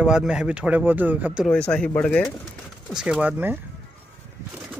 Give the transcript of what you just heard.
बाद में अभी थोड़े बहुत कबूतर वैसा ही बढ़ गए। उसके बाद में।